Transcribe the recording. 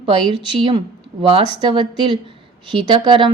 பயிற்சியும் வாஸ்தவத்தில் ஹிதகரம்.